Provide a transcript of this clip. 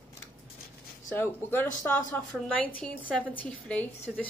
So we're going to start off from 1973, so this